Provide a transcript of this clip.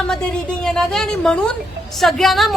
मध्ये रिडिंग येणार आहे आणि म्हणून सगळ्यांना.